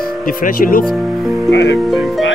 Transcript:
Die frische Luft.